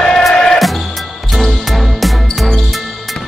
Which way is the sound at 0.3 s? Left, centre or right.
Centre.